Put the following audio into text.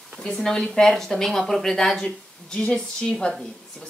Porque senão ele perde também uma propriedade digestiva dele. Se você